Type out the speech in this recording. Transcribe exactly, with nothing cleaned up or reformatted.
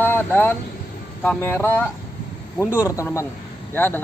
Dan kamera mundur teman-teman ya. Dengan